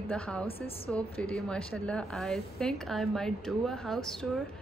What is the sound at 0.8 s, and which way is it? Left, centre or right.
Speech, centre.